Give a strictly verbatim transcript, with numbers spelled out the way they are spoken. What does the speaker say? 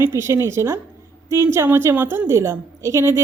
আমি পিষে নিয়েছিলাম, তিন চামচের মতন দিলাম। এখানে।